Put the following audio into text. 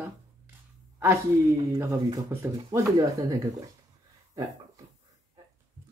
Ah sì, l'ho capito, questo qui. Molto divertente anche questo. Ecco.